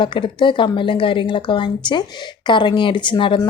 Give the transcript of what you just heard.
എടുത്ത് കമ്മലും കാര്യങ്ങളൊക്കെ വാങ്ങിച്ച് കറങ്ങി അടിച്ച് നടന്നു.